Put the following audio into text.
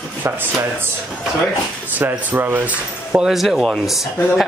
That's sleds. Sorry? Sleds, rowers. What are those little ones?